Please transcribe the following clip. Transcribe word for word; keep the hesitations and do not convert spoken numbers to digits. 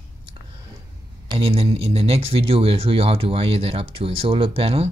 And in the, in the next video, we'll show you how to wire that up to a solar panel.